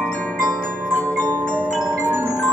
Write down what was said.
(no speech)